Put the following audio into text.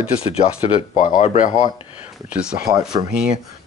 I just adjusted it by eyebrow height, which is the height from here.